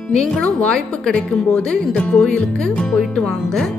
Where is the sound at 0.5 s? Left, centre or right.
Centre.